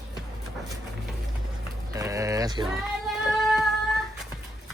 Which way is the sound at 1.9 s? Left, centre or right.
Centre.